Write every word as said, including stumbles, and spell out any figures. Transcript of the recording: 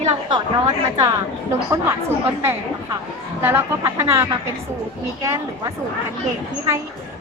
เราต่อยอดมาจากนมข้นหวานสูตรต้นแบบอะค่ะ แล้วเราก็พัฒนามาเป็นสูตรวีแกนหรือว่าสูตร plant-based ที่ให้